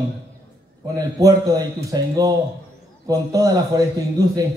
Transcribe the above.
Con el puerto de Ituzaingó, con toda la forestindustria.